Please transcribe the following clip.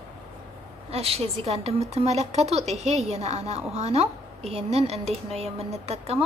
እሺ፣ እዚህ ጋር እንደምትመለከቱት ይሄ የነአና ውሃ ነው። ይሄንን እንዴት ነው የምንጠቀመው?